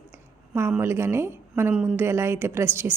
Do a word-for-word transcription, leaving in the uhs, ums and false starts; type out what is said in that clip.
మామూలుగానే మనం ముందు ఎలా అయితే ప్రెస్ చేసి.